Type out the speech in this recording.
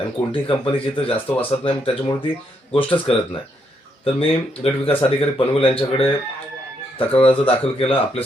आणि कोणतीही कंपनीची तर जास्त वसत नाही, त्याच्यामुळे ती गोष्टच करत नाही. तर मी गटविकास अधिकारी पनवेल यांच्याकडे तक्रार अर्ज दाखल केला. आपले.